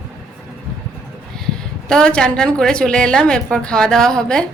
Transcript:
তো চান টান করে চলে এলাম, এরপর খাওয়া দাওয়া হবে।